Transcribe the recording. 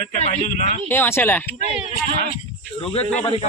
हे माशाला.